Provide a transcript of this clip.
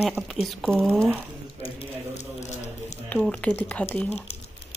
मैं अब इसको तोड़ के दिखाती हूँ।